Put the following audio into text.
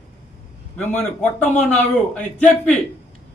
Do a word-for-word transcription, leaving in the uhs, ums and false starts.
మిమ్మల్ని కొట్టమన్నారు అని చెప్పి.